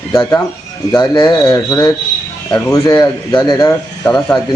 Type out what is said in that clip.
যাইতাম, যাইলে এরপরে যাইলে এটা তারা 4 দিন।